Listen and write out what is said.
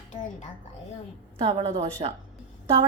ഉണ്ടാക്കണം. തവള ദോശ. തവള.